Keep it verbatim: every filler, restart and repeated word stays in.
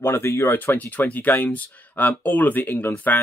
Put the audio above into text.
one of the Euro twenty twenty games. Um, all of the England fans.